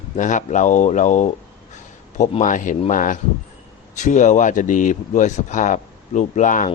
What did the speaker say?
นะครับ เรา พบมาเห็นมา เชื่อว่าจะดีด้วยสภาพรูปร่าง